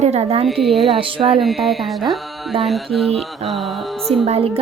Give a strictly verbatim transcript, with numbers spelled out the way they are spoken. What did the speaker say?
రథానికి ఏడు అశ్వాలు ఉంటాయి కదా, దానికి సింబాలిక్గా.